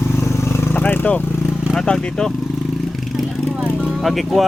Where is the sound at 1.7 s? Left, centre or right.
Centre.